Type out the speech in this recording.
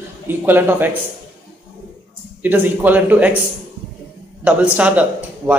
Equivalent of x, it is equivalent to x double star y.